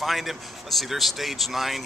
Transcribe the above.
Find him. Let's see, there's stage 9.